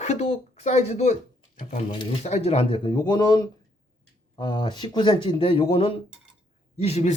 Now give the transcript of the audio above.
크도 사이즈도 잠깐만요. 요 사이즈를 안 돼요. 요거는 19cm인데 요거는 21.